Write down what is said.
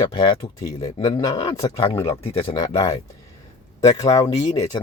จะแพ้ทุกทีเลย นานๆสักครั้งหนึ่งหรอกที่จะชนะได้ แต่คราวนี้เนี่ยช